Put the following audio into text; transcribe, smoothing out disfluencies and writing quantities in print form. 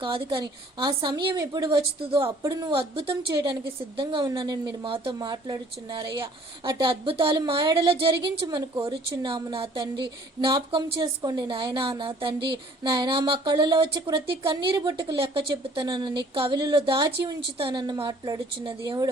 కాదు, కానీ ఆ సమయం ఎప్పుడు వచ్చుతుందో అప్పుడు నువ్వు అద్భుతం చేయడానికి సిద్ధంగా ఉన్నానని మీరు మాతో మాట్లాడుచున్నారయ్యా. అటు అద్భుతాలు మా ఎడల జరిగించమని కోరుచున్నాము నా తండ్రి. జ్ఞాపకం చేసుకోండి నాయనా. నా తండ్రి నాయనా, మా కళ్ళలో వచ్చే ప్రతి కన్నీరు బొట్టుకు లెక్క చెప్పుతానని, నీ కవిలలో దాచి ఉంచుతానని మాట్లాడుచున్న దేవుడు.